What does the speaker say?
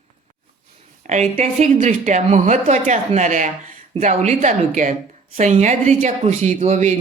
ऐतिहासिकदृष्ट्या महत्त्वाच्या असणाऱ्या जावली तालुक्यात सह्याद्रीच्या कुशीत व.